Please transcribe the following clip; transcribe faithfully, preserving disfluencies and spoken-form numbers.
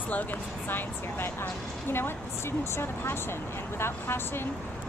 Slogans and signs here, but um, you know what? The students show the passion, and without passion,